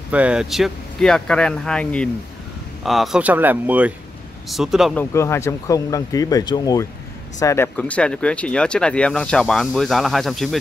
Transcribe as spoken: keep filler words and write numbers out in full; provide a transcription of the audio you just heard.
Về chiếc Kia Carens hai nghìn không trăm mười, số tự động, động cơ hai chấm không, đăng ký bảy chỗ ngồi, xe đẹp cứng xe cho quý anh chị nhớ. Chiếc này thì em đang chào bán với giá là hai trăm chín mươi.